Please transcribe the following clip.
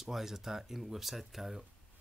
U haysataa in website-kaaga.